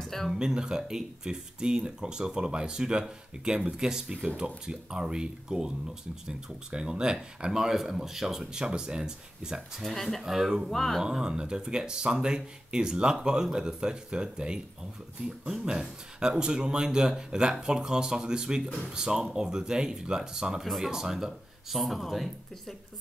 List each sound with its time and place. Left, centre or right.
0.0 s a sound: centre
0.3 s speech: centre
9.8 s speech: centre
10.2 s speech: centre
10.7 s speech: centre
11.1 s speech: right
15.8 s speech: centre
20.6 s speech: centre